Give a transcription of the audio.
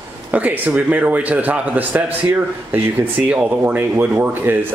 Okay, so we've made our way to the top of the steps here. As you can see, all the ornate woodwork is